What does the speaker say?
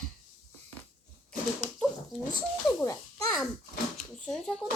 그리고 또 무슨 색으로 할까? 무슨 색으로?